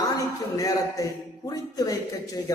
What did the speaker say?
தியானிக்கும் நேரத்தை குறித்து வைக்கச் செய்கிறார்.